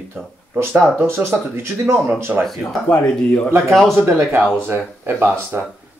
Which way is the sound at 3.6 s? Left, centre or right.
Centre.